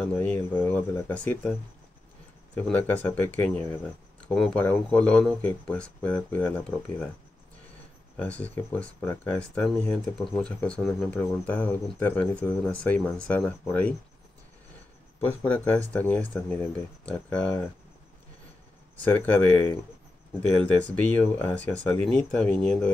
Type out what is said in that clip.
Ahí alrededor de la casita. Esta es una casa pequeña, ¿verdad? Como para un colono que pues pueda cuidar la propiedad. Así es que pues por acá está, mi gente. Pues muchas personas me han preguntado algún terrenito de unas 6 manzanas por ahí. Pues por acá están estas, miren, ve. Acá cerca del desvío hacia Salinita, viniendo.